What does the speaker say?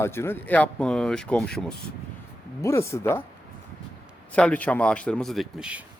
Ağacını yapmış komşumuz. Burası da selvi çam ağaçlarımızı dikmiş.